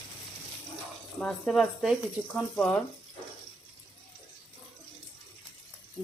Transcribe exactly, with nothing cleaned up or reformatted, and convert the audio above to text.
ভাজতে ভাজতে কিছুক্ষণ পর।